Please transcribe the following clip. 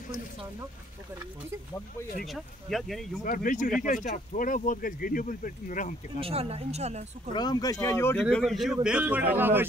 कोई नुकसान ना वो करेंगे, ठीक है? ठीक है, यानी सर बेच रिक्वेस्ट थोड़ा बहुत गि गरीबन पे रहम। इंशाअल्लाह इंशाअल्लाह। रहम गि। Your backward.